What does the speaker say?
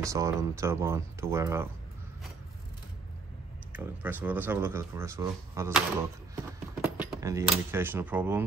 Side on the turbine to wear out. Got the compressor wheel. Let's have a look at the compressor wheel. How does that look? Any indication of problems?